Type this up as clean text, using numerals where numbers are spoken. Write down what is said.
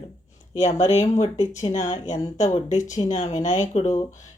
ఎవరేం వడ్డించినా, ఎంత వడ్డించినా వినాయకుడు.